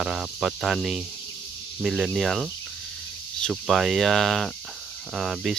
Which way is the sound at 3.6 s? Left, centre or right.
Centre.